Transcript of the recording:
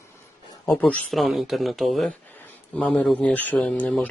Oprócz stron internetowych mamy również możliwość.